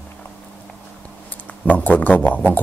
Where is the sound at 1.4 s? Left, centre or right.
Left.